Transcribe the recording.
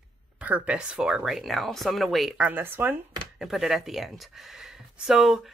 purpose for right now. So I'm going to wait on this one and put it at the end. So